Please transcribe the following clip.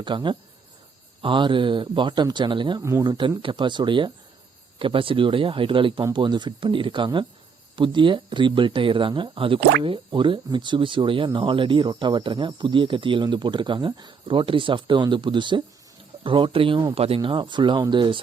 இருக்காங்க. 6 bottom சேனலுங்க. 3 ton கெப்பாசிட்டியுடைய hydraulic pump வந்து fit பண்ணியிருக்காங்க. புதிய ரீபெல் டயர் தாங்க. அது கூடவே ஒரு மிட்சுபிஷியுடைய 4 அடி ரொட்டாவேட்டருங்க. புதிய கத்திகள் வந்து போட்டிருக்காங்க. ரோட்டரி சாஃப்ட்டு வந்து புதுசு. ரோட்டரியும் பார்த்தீங்கன்னா ஃபுல்லாக வந்து.